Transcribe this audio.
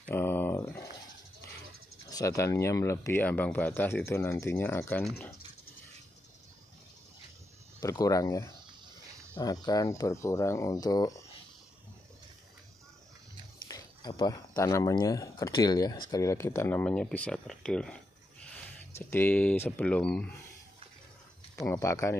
zat taninya melebihi ambang batas, itu nantinya akan berkurang ya, akan berkurang untuk apa, tanamannya kerdil ya. Sekali lagi tanamannya bisa kerdil. Jadi sebelum pengepakan.